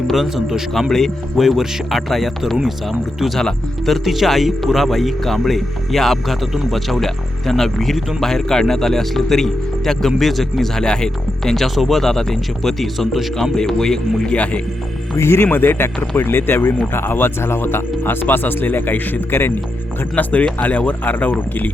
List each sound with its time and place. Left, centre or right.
0.1 s speech: centre
10.8 s speech: centre
14.3 s speech: left
15.1 s speech: left
15.4 s speech: left
20.0 s speech: left